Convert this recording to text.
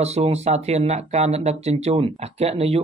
សួងសាធារណការនិងដឹកជញ្ជូន អគ្គនាយ